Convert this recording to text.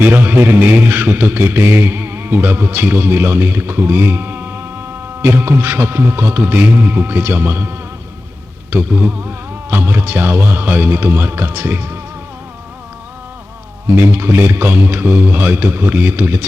বিরহের নীল সুতো কেটে উড়াবো চিরমিলনের ঘুড়ি, এরকম স্বপ্ন কতদিন বুকে জমা, তবু আমার যাওয়া হয়নি তোমার কাছে। নিমফুলের গন্ধ হয়তো ভরিয়ে তুলেছে।